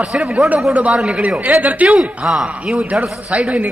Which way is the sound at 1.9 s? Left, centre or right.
Centre.